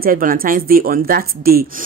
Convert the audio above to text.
Valentine's Day on that day.